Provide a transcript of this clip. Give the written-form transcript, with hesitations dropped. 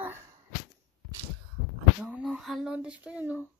I don't know how long this video.